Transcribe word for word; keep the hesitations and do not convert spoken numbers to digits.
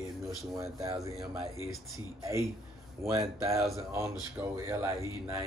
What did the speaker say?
Mister one thousand M I S T A one thousand underscore L I E nine.